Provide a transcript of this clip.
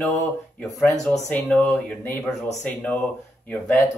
No, your friends will say no, your neighbors will say no, your vet